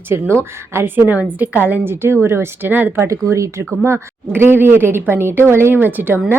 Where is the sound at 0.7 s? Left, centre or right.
Right.